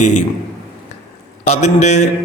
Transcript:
അതിന്റെ.